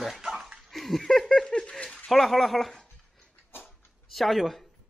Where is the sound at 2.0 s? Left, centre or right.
Centre.